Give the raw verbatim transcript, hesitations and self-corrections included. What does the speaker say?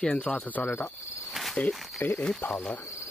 先抓才抓得到。哎哎哎，跑了。